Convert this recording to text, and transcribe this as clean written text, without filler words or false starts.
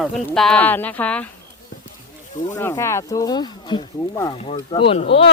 คุณตานะคะ สูงนะ นี่ค่ะถุง สูงมากพอ ปุ่นโอ้